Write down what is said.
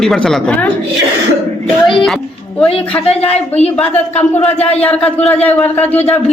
পরিবার চালাতো? হ্যাঁ? তো ওই খাটে যায়, ওই বাজার কাম করা যায়, ইয়ার কাজ করা যায়, ওর কাজ যায়।